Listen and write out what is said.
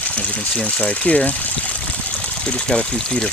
As you can see inside here, we just got a few feeder